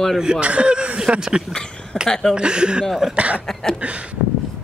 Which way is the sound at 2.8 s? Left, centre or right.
Centre.